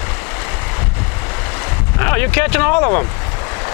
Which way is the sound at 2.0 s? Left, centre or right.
Left.